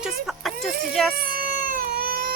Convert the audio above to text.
Açacağız, patlatacağız, yiyeceğiz.